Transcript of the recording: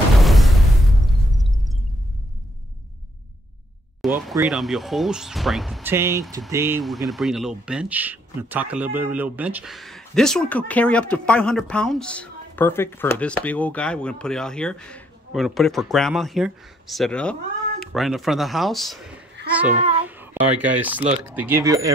Upgrade. I'm your host, Frank the Tank. Today we're gonna bring a little bench. I'm gonna talk a little bit of a little bench. This one could carry up to 500 pounds. Perfect for this big old guy. We're gonna put it out here. We're gonna put it for grandma here. Set it up right in the front of the house. So, all right, guys, look, they give you